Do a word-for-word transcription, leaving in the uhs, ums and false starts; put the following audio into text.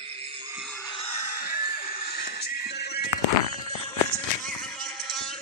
চিন্তা করে।